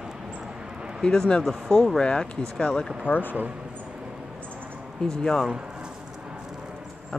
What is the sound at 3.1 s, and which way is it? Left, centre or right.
Speech, left.